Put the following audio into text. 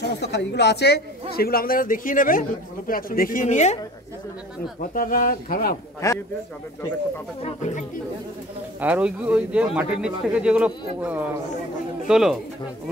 সমস্ত এগুলো আছে সেগুলো আমাদের দেখিয়ে নেবে, দেখিয়ে নিয়ে কথাটা খারাপ। হ্যাঁ। আর ওই যে মাটির নিচ থেকে যেগুলো তোলো।